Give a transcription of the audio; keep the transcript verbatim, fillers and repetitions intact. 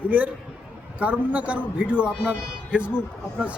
ভুলের কারোর না কারোর ভিডিও আপনার ফেসবুক, আপনার।